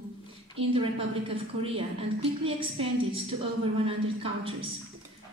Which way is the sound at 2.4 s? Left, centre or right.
Centre.